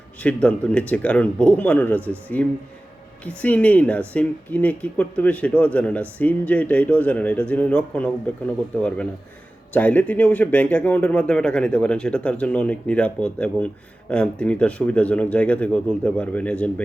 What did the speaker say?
সিদ্ধান্ত নিচ্ছে। কারণ বহু মানুষ আছে সিম চিনেই না, সিম কিনে কী করতে হবে সেটাও জানে না, সিম যে এটা এটাও জানে না, এটা যিনি রক্ষণাবেক্ষণও করতে পারবে না। চাইলে তিনি অবশ্যই ব্যাংক অ্যাকাউন্টের মাধ্যমে টাকা নিতে পারেন, সেটা তার জন্য অনেক নিরাপদ এবং তিনি তার সুবিধাজনক জায়গা থেকেও তুলতে পারবেন এজেন্ট।